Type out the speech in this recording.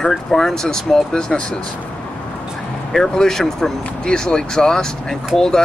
Hurt farms and small businesses. Air pollution from diesel exhaust and coal dust.